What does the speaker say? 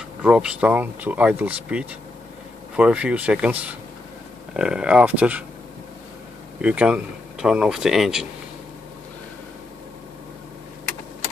drops down to idle speed for a few seconds. After, you can turn off the engine.